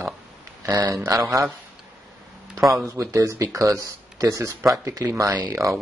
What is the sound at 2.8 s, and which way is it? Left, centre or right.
Speech, right.